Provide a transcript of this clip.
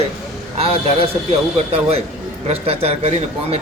આ ધારાસભ્ય આવું કરતા હોય, ભ્રષ્ટાચાર કરીને કોમે.